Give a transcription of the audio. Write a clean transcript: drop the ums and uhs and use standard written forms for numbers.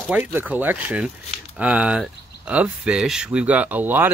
Quite the collection of fish. We've got a lot